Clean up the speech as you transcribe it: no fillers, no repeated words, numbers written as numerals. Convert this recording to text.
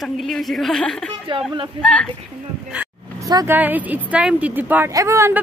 Jangili hoise ko. So guys, it's time to depart. Everyone, bye.